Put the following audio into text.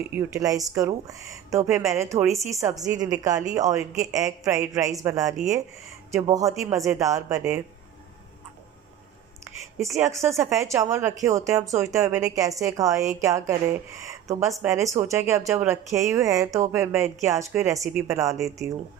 Utilise करूं। तो फिर मैंने थोड़ी सी सब्ज़ी निकाली और इनके egg fried rice बना लिए जो बहुत ही मज़ेदार बने। इसलिए अक्सर सफ़ेद चावल रखे होते हैं, हम सोचते हैं मैंने कैसे खाएं क्या करें, तो बस मैंने सोचा कि अब जब रखे ही हुए हैं तो फिर मैं इनकी आज कोई रेसिपी बना लेती हूँ।